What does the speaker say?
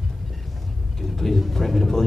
Can you please bring me the podium?